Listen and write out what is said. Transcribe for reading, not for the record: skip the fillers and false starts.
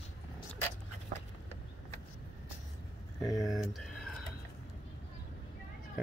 And